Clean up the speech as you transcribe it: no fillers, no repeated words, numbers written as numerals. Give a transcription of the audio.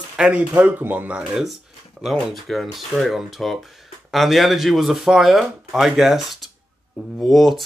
Any Pokemon, that is. That one's going straight on top. And the energy was a fire. I guessed water.